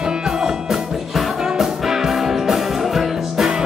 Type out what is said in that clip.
No, we have a right to reach.